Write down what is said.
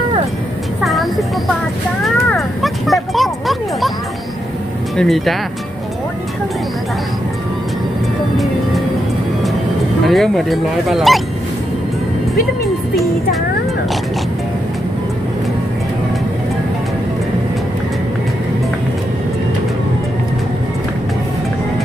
30 กว่าบาทจ้า แบบกระป๋องไม่มีเหรอจ้า ไม่มีจ้า โอ้นี่เครื่องดื่มนะจ๊ะ เครื่องดื่ม อันนี้ก็เหมือนเอ็มร้อยบ้านเรา วิตามินซีจ้า